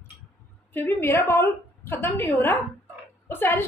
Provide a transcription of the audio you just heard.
फिर भी मेरा बाउल ख़त्म नहीं हो रहा। और सैरिश।